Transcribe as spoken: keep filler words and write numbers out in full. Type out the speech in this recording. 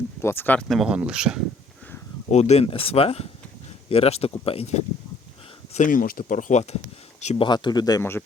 Плацкартний вагон лише. Один С В і решта купейні. Самі можете порахувати, чи багато людей може.